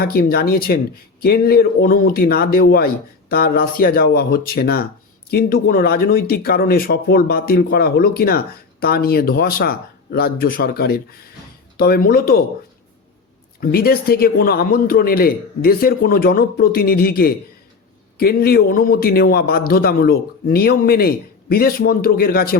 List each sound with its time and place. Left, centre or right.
0.0 s speech: left
13.6 s speech: left